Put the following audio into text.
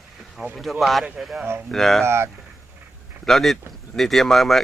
เอาบิณฑบาต นะ แล้วนี่เตรียมมา